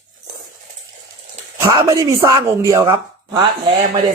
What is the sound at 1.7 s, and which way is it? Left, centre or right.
Speech, centre.